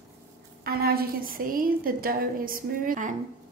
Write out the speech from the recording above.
And as you can see, the dough is smooth and